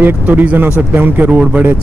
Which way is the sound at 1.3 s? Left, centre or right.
Right.